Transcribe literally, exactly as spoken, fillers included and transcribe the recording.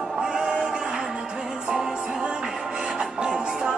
내가 하나 된 세상에 I never stop.